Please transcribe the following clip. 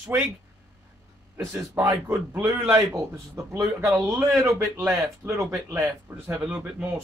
Swig. This is my good blue label. This is the blue. I've got a little bit left, little bit left. We'll just have a little bit more.